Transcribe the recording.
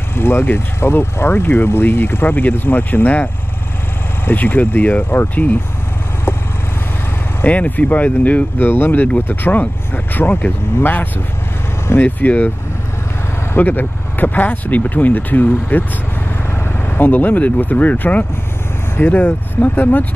luggage. Although arguably you could probably get as much in that as you could the RT. And if you buy the Limited with the trunk, that trunk is massive. And if you look at the capacity between the two, it's on the Limited with the rear trunk, it's not that much.